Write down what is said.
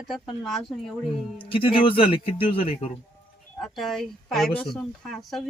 तर पण अजून एवढी. किती दिवस झाले, किती दिवस झाले हे करून? आता पाय बसून. बसून हा 26.